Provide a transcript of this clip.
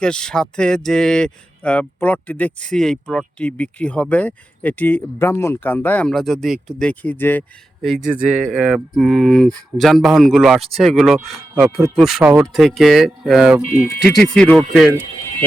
সাথে যে প্লটটি দেখছি, এই প্লটটি বিক্রি হবে। এটি ব্রাহ্মণকান্দায়। আমরা যদি একটু দেখি যে এই যে যে যানবাহনগুলো আসছে, এগুলো ফরিদপুর শহর থেকে টিটিসি রোডের।